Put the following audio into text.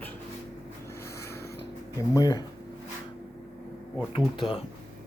І ми отут.